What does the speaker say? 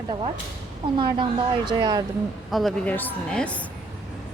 Da var. Onlardan da ayrıca yardım alabilirsiniz.